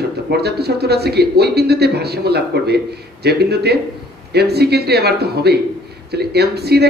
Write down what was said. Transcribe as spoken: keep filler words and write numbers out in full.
শর্ত। পর্যাপ্ত শর্তটা আছে কি, ওই বিন্দুতে ভারসাম্য লাভ করবে যে বিন্দুতে MC equal to MR তো হবেই। তাহলে এমসির।